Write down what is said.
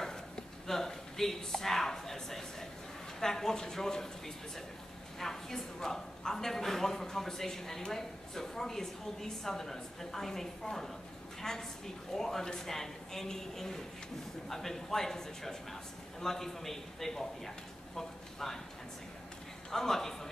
The Deep South, as they say. Backwater Georgia, to be specific. Now, here's the rub. I've never been one for conversation anyway, so Froggy has told these Southerners that I am a foreigner who can't speak or understand any English. I've been quiet as a church mouse, and lucky for me, they bought the act. Hook, line, and sinker. Unlucky for me,